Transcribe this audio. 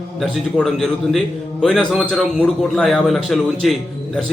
దర్శించుకోవడం జరుగుతుంది. పోయిన సంవత్సరం 3,50,00,000 ఉంచి.